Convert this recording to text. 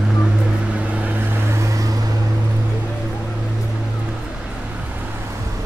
(no speech)